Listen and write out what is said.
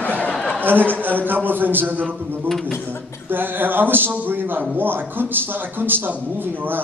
And a couple of things ended up in the movie. And I was so green I couldn't stop moving around.